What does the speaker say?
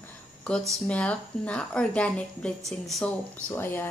Goat's Milk na organic bleaching soap. So, ayan.